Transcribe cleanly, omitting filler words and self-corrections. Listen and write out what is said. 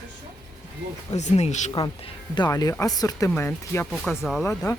Знижка. Далі асортимент я показала. Да?